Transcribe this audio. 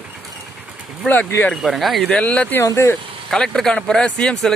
இவ்வளோ அக்லியாக இருக்கு பாருங்க. இது எல்லாத்தையும் வந்து கலெக்டருக்கு அனுப்புகிற, சிஎம்.